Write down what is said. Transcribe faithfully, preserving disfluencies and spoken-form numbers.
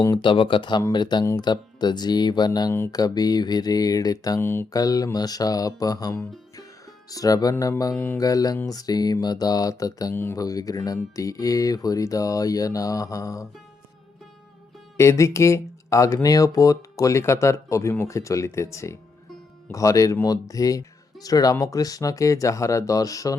তব কথামৃতং তপ্তজীবনং কবিভিরীড়িতং কল্মষাপহं শ্রবণমঙ্গলং শ্রীমদাততং ভুবি গৃণন্তি ये ভূরিদায়নাঃ। এদিকে আগ্নেয় পোত কলিকাতার অভিমুখে চলিতেছে। ঘরের মধ্যে শ্রীরামকৃষ্ণকে যাহারা দর্শন।